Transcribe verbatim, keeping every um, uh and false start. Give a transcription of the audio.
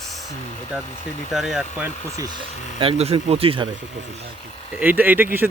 এটা দিচ্ছে লিটারে এক পয়েন্ট পঁচিশ। এক দশমিক পঁচিশ হারে। এইটা এইটা কিসের?